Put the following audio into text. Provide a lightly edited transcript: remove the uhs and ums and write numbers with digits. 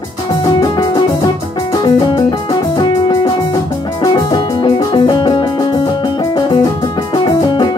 (no speech)